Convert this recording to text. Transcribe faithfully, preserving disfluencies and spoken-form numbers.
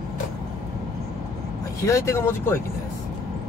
はい、左手が門司港駅です。